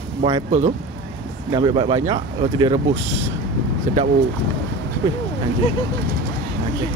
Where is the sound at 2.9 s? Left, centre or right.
Right.